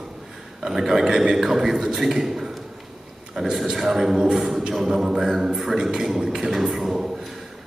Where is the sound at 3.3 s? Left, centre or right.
Centre.